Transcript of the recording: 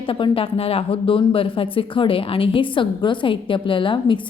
आपण टाकणार आहोत 2 बर्फाचे खडे आणि हे सगळं साहित्य आपल्याला मिक्स.